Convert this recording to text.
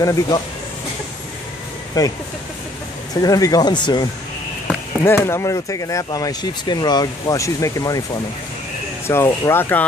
Gonna be gone. Hey, they're gonna be gone soon. And then I'm gonna go take a nap on my sheepskin rug while she's making money for me. So rock on.